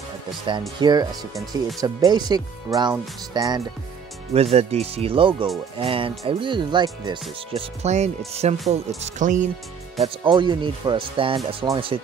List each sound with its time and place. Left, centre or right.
0.5 s speech: centre